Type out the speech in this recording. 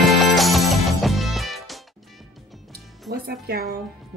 What's up, y'all?